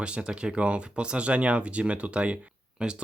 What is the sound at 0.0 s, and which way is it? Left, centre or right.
Speech, right.